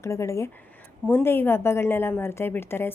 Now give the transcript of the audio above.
ಮಕ್ಕಳುಗಳಿಗೆ ಮುಂದೆ ಈ ಹಬ್ಬಗಳನ್ನೆಲ್ಲ ಮರ್ತೇ ಬಿಡ್ತಾರೆ.